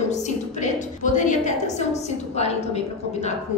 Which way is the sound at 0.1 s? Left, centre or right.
Left.